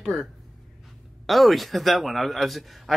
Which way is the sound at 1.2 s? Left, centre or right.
Centre.